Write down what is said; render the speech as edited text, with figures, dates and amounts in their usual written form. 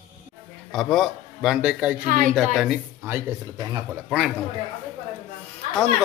അപ്പോൾ വെണ്ടയ്ക്കായ് ചില്ലി ഉണ്ടാക്കാൻ ആയി കേസിൽ തേങ്ങാ പോലെ പണയെടുത്ത് അതൊന്നും.